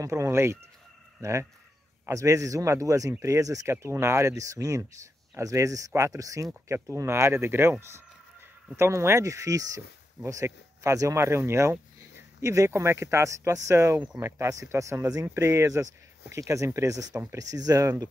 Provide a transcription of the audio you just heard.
Compram leite, né? Às vezes uma, duas empresas que atuam na área de suínos, às vezes 4, 5 que atuam na área de grãos. Então não é difícil você fazer uma reunião e ver como é que está a situação, como é que está a situação das empresas, o que que as empresas estão precisando.